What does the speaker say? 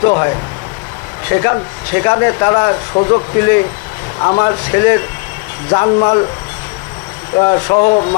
হয়। সেখানে তারা সুযোগ পেলে আমার ছেলের জানমাল সহ।